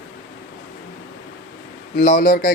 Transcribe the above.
लावल्यावर काय?